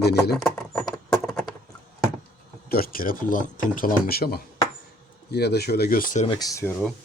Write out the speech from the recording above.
Deneyelim. 4 kere puntalanmış ama yine de şöyle göstermek istiyorum.